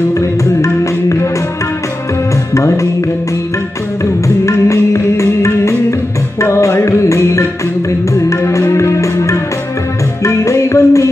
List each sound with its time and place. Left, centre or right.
0.1 s music: left
2.5 s music: left
4.0 s music: left
6.4 s music: left